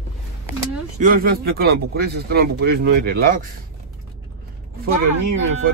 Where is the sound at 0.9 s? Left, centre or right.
Right.